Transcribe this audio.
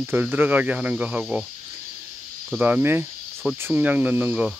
덜 들어가게 하는 거 하고, 그 다음에 소충약 넣는 거.